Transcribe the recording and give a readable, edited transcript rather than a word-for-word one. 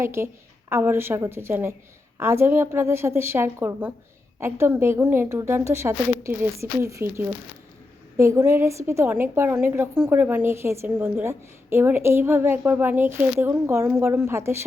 সবাইকে আবারও স্বাগত জানাই। আজ আমি আপনাদের সাথে শেয়ার করব একদম বেগুনের দুর্দান্ত স্বাদের একটি রেসিপির ভিডিও। বেগুনের রেসিপি তো অনেকবার অনেক রকম করে বানিয়ে খেয়েছেন বন্ধুরা, এবার এইভাবে একবার বানিয়ে খেয়ে দেখুন গরম গরম ভাতের।